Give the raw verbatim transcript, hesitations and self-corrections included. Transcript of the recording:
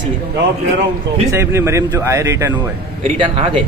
जवाब दे रहा हूँ। ईसा इब्ने मरियम जो आए रिटर्न हुए, रिटर्न आ गए।